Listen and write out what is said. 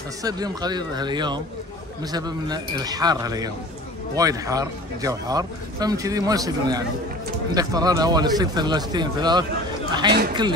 الصيد اليوم قليل هالايام بسبب ان الحار هالايام وايد حار، الجو حار، فمن كذي ما يصيدون يعني. عندك طراد أول يصيد ثلاجتين ثلاث، الحين كل.